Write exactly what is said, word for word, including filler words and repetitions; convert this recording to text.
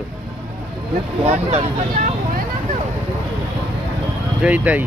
খুব কম গাড়ি যায়। সেইটাই।